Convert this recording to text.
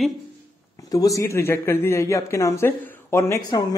तो वो seat reject कर दी जाएगी आपके नाम से और नेक्स्ट राउंड में।